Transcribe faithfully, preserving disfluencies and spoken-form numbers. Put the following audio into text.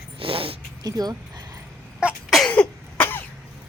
ఇదిగో.